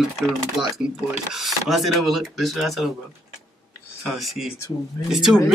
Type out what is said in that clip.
Them blocks, them boys. When I say that, look, this is what I tell them, bro. Trying to see. It's too many. It's too